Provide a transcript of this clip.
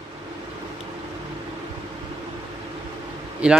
ఇలా.